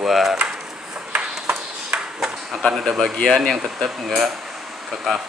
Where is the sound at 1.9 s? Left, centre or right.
Centre.